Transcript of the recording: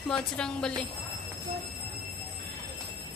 Bajrangbali.